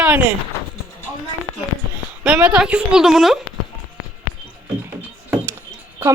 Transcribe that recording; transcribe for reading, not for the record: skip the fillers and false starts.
Yani. Mehmet Akif buldu bunu.